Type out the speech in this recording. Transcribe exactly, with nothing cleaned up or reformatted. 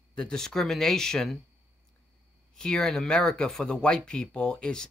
The discrimination here in America for the white people is